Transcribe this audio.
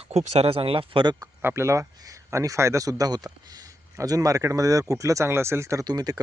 खूप सारा चांगला फरक आपल्याला आणि फायदासुद्धा होता. अजून मार्केटमध्ये जर कुठलं चांगलं असेल तर तुम्ही ते.